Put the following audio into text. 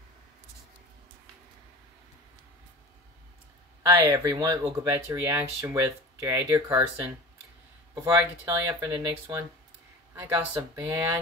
Hi everyone, we'll go back to reaction with Dear Carson. Before I can tell you for the next one, I got some bad